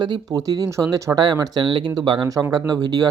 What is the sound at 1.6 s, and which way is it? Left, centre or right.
Speech, right.